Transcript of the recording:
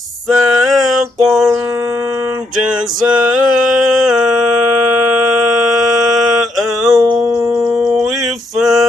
وغساقا جزاء وفاقا.